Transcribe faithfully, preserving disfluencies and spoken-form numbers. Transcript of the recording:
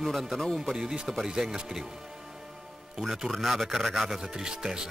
Noranta-nou un periodista parisenc escriu: Una tornada carregada de tristesa.